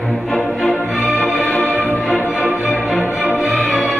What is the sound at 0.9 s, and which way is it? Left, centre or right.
Music, centre.